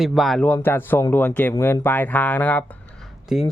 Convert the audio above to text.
บาทรวมจัดส่งด่วนเก็บเงินปลายทางนะครับ ทิ้ง